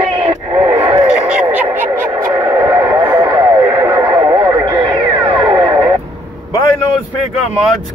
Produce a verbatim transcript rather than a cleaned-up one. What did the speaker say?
Buy nose pickup mods.